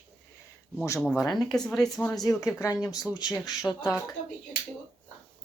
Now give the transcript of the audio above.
Можемо вареники зварити з морозилки в крайньому случаї, якщо так.